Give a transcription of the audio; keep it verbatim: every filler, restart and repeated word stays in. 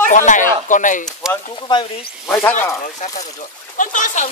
Con này, con này. Vâng, chú cứ vay vào đi. Vay sát à? Vâng, sát sát rồi chú ạ.